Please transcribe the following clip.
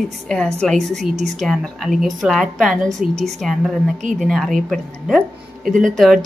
Slice CT scanner അല്ലെങ്കിൽ flat panel CT scanner എന്നൊക്കെ ഇതിനെ അറിയപ്പെടുന്നുണ്ട്. ഇതിൽ തേർഡ്